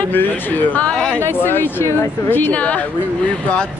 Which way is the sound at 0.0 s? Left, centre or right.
Left.